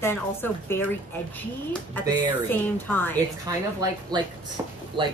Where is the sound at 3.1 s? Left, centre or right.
Centre.